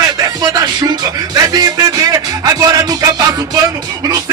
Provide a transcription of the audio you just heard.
É 10 manda-chuva, deve entender. Agora nunca passo pano, não.